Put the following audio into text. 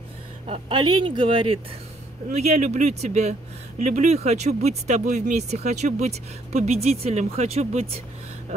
Олень говорит: ну я люблю тебя, люблю и хочу быть с тобой вместе, хочу быть победителем, хочу быть.